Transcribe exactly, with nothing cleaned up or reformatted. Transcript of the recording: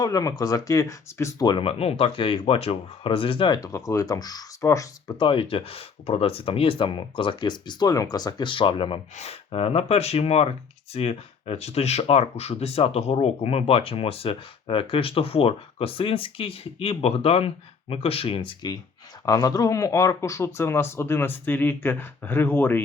Шаблями, козаки з пістолями. Ну, так я їх бачив, розрізняють. Тобто, коли там спрашують, питають у продавці, там є там козаки з пістолями, козаки з шаблями. Е, На першій марці, е, чи точніше аркушу десятого року ми бачимо е, Криштофор Косинський і Богдан Микошинський. А на другому аркушу, це в нас одинадцятий рік, Григорій.